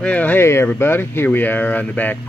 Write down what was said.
Well, hey everybody, here we are on the back